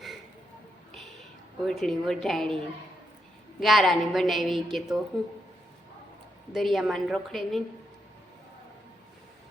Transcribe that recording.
ઓઢણી ઓઢાણી ગારાની બનાવી કે તો હું દરિયામાં રખડે નહીં.